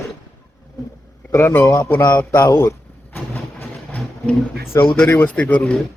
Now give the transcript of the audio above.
मित्रांनो, आपण आता आहोत चौधरी वसतिगृह.